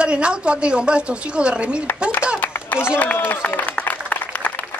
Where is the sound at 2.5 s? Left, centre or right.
Left.